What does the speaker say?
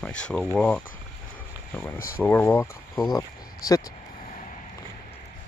Nice slow walk. We're going to slower walk, pull up, sit.